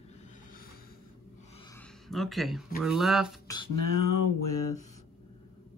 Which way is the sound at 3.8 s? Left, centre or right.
Left.